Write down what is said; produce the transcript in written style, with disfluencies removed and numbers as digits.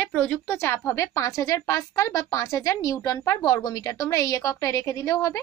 প্রযুক্ত চাপ হবে 5000 পাস্কাল বা 5000 নিউটন পার বর্গমিটার। তোমরা এই এককটা রেখে দিলেও হবে।